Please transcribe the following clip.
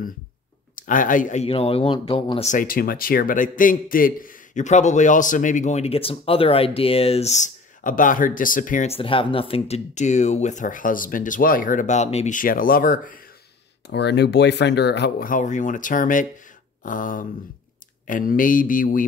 I don't want to say too much here, but I think that you're probably also maybe going to get some other ideas about her disappearance that have nothing to do with her husband as well. You heard about maybe she had a lover or a new boyfriend, or however you want to term it. And maybe we